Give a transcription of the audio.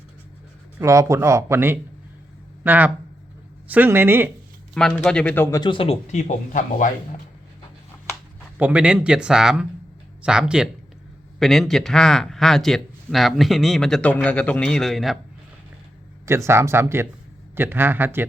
รอผลออกวันนี้ นะครับ ซึ่งในนี้มันก็จะไปตรงกับชุดสรุปที่ผมทำเอาไว้นะครับ ผมไปเน้น 73 37 ไปเน้น 75 57 นะครับ นี่มันจะตรงกันกับตรงนี้เลยนะครับ 73 37 75 57